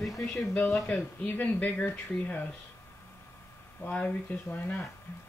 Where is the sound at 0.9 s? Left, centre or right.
Left.